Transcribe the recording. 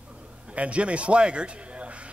And Jimmy Swaggart.